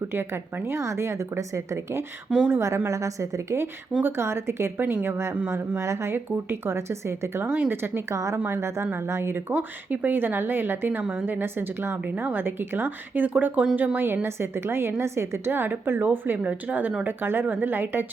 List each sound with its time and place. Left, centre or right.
0.1 s a woman's voice: right
0.8 s a woman's voice: right
4.0 s a woman's voice: right
5.8 s a woman's voice: right
8.1 s a woman's voice: right
8.4 s speech: right
9.5 s a woman's voice: right
14.3 s a woman's voice: right